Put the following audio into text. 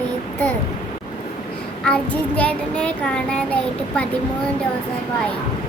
അർജുൻ ചേട്ടനെ കാണാനായിട്ട് 13 ദിവസമായി.